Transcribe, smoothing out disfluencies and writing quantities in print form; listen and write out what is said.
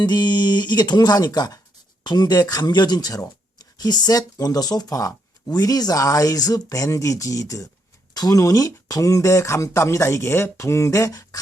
이게 동사니까 붕대 감겨진 채로. He sat on the sofa with his eyes bandaged. 두 눈이 붕대 감답니다. 이게 붕대.